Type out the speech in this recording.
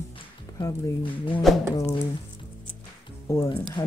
Probably one row, or how